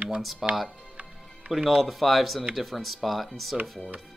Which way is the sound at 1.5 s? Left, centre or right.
Centre.